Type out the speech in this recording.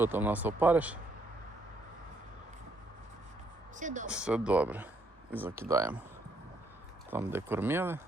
Що там у нас опариш? Все добре. Все добре. І закидаємо. Там, де кормили.